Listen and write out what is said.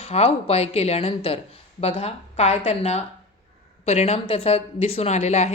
हा उपाय केल्यानंतर बघा काय त्यांना परिणाम त्याचा दिसून आलेला आहे.